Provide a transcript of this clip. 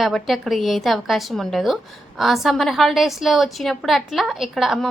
కాబట్టి అక్కడ అయితే అవకాశం ఉండదు. సమ్మర్ హాలిడేస్లో వచ్చినప్పుడు అట్లా ఇక్కడ అమ్మ.